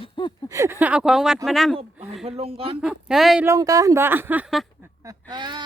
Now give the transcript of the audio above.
เอาของวัดมานำ ให้เพิ่นลงก่อน เฮ้ย ลงก่อนบ่